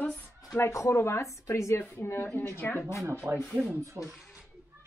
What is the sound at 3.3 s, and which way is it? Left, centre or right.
Speech, right.